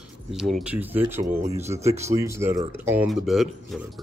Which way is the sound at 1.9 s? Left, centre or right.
Right.